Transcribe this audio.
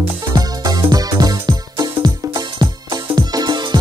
(no speech)